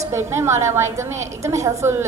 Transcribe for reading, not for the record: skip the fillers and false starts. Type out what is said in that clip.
भेटमै मलाई उहाँ एकदमै एकदमै हेल्पफुल।